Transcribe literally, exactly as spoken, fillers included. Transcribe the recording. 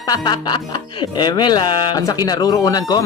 Eme lang. At sa kinaroroonan ko,